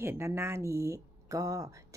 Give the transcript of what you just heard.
เห็นด้านหน้านี้ก็